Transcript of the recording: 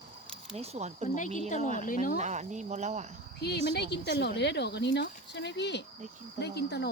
ในสวน มันได้กินตลอดเลยเนาะ มันนี่หมดแล้วอ่ะ พี่มันได้กินตลอดเลยได้ดอกอันนี้เนาะใช่ไหมพี่ ได้กินตลอด ได้กินตลอด